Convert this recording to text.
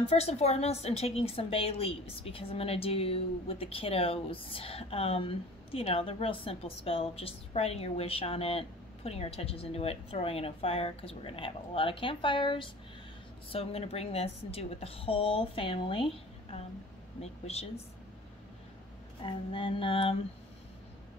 First and foremost, I'm taking some bay leaves because I'm going to do with the kiddos, you know, the real simple spell of just writing your wish on it, putting your intentions into it, throwing it in a fire, because we're going to have a lot of campfires. So I'm going to bring this and do it with the whole family, make wishes. And then